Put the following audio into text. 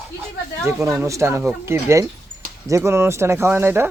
যে কোনো অনুষ্ঠানে হোক, কি বিয়াইন, যে কোনো অনুষ্ঠানে খাওয়ায় না এটা?